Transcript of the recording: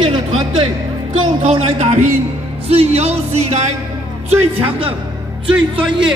的团队共同来打拼，是有史以来最强的、最专业。